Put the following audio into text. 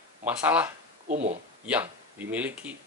Masalah umum yang dimiliki.